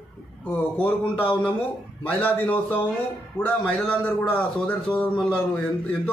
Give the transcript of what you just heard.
కోరుకుంటా ఉన్నాము. మహిళా దినోత్సవము కూడా మహిళలందరూ కూడా సోదరి సోదరులను ఎంతో.